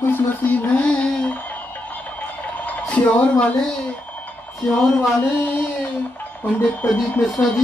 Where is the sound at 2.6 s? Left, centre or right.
Left.